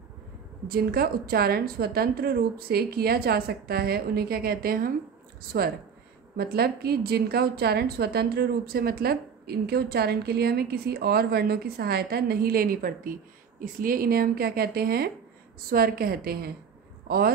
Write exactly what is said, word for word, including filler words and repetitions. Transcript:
जिनका उच्चारण स्वतंत्र रूप से किया जा सकता है उन्हें क्या कहते हैं हम? स्वर। मतलब कि जिनका उच्चारण स्वतंत्र रूप से, मतलब इनके उच्चारण के लिए हमें किसी और वर्णों की सहायता नहीं लेनी पड़ती, इसलिए इन्हें हम क्या कहते हैं? स्वर कहते हैं। और।